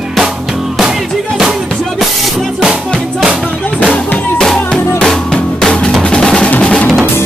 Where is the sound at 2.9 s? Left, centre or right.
Centre.